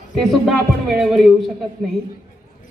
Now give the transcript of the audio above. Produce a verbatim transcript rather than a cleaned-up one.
ते सुद्धा आपण वेळेवर येऊ शकत नाही.